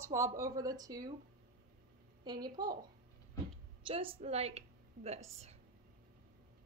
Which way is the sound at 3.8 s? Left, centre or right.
Centre.